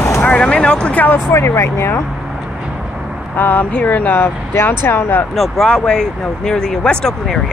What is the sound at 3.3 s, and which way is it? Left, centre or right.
Speech, left.